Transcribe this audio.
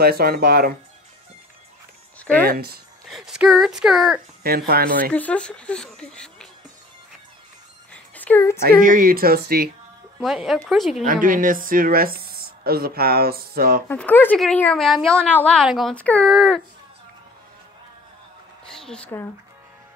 Place on the bottom. Skirt. And skirt, skirt. And finally. Skirt, skirt, skirt, skirt, skirt. I hear you, Toasty. What? Of course you can hear me. I'm doing this to the rest of the piles, so. Of course you can hear me. I'm yelling out loud. I'm going skirt. Just gonna.